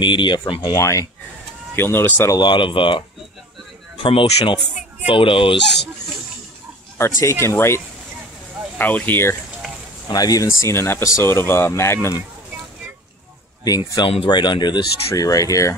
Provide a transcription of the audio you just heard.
Media from Hawaii. You'll notice that a lot of promotional photos are taken right out here. And I've even seen an episode of Magnum being filmed right under this tree right here.